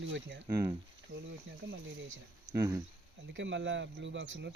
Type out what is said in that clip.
కొట్టినా, ట్రోల్ కొట్టినాక మళ్ళీ ఇది వేసిన. అందుకే మళ్ళీ బ్లూ బాక్స్.